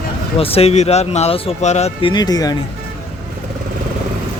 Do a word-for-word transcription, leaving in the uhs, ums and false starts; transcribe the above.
वसई, विरार, नालासोपारा तिन्ही ठिकाणी.